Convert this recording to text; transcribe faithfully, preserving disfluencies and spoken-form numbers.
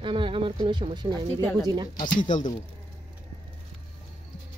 আমার আমার কোনো সমস্যা নেই, আমি এগুলো বুঝি না। আর শীতল দেবো।